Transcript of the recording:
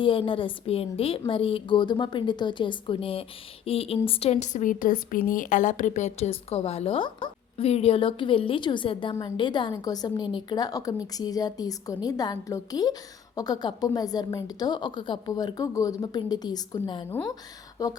అయిన రెసిపీ అండి. మరి గోధుమ పిండితో చేసుకునే ఈ ఇన్స్టెంట్ స్వీట్ రెసిపీని ఎలా ప్రిపేర్ చేసుకోవాలో వీడియోలోకి వెళ్ళి చూసేద్దామండి. దానికోసం నేను ఇక్కడ ఒక మిక్సీ జార్ తీసుకొని దాంట్లోకి ఒక కప్పు మెజర్మెంట్తో ఒక కప్పు వరకు గోధుమ పిండి తీసుకున్నాను. ఒక